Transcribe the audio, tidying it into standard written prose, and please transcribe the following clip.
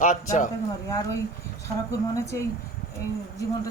আচ্ছা। আর ওই সারাক্ষণ মনে হচ্ছে এই জীবনটা।